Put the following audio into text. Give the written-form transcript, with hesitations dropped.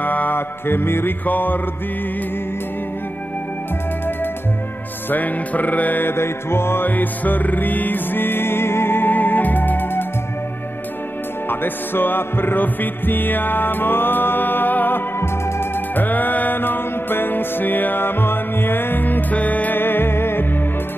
Che mi ricordi sempre dei tuoi sorrisi. Adesso approfittiamo e non pensiamo a niente.